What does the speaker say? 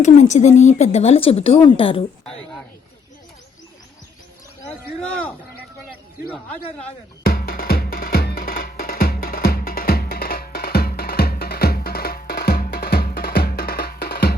మంచిదని పెద్దవాళ్ళు చెబుతూ ఉంటారు.